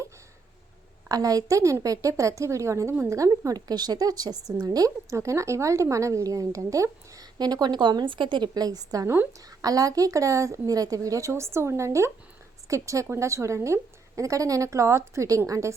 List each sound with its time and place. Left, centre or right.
1.0 s a woman's voice: right
7.3 s a woman's voice: right
11.3 s a woman's voice: right